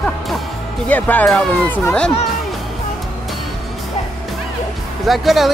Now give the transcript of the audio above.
You get better out than some of them. Is that good, Ellie?